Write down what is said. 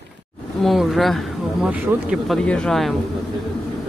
Мы уже в маршрутке подъезжаем.